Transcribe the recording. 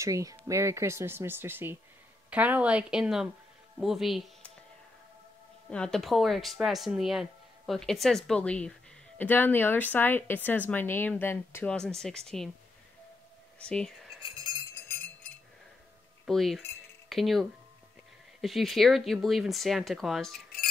Tree. Merry Christmas, Mr. C. Kind of like in the movie The Polar Express in the end. Look, it says believe. And then on the other side, it says my name, then 2016. See? Believe. Can you, if you hear it, you believe in Santa Claus.